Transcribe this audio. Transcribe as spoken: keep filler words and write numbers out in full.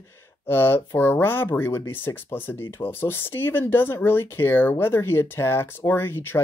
Uh, for a robbery would be six plus a d twelve. So Steven doesn't really care whether he attacks or he tries.